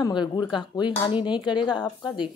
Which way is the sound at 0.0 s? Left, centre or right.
Centre.